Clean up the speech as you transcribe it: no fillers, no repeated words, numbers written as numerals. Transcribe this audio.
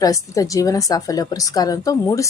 ప్రస్తుత జీవన సాఫల్య పురస్కారంతో 3.